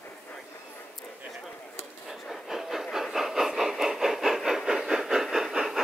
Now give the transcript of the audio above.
(no speech)